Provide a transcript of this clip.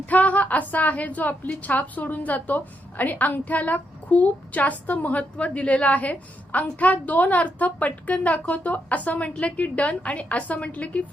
अंगठा हा असा आहे जो आपली छाप सोडून जातो आणि अंगठ्याला खूप जास्त महत्व दिलेलं आहे. अंगठा दोन अर्थ पटकन दाखवतो, असं म्हटलं की डन आणि असं म्हटलं की.